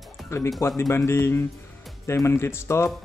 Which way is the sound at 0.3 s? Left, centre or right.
Left.